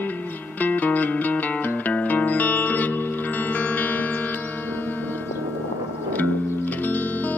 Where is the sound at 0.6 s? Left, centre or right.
Left.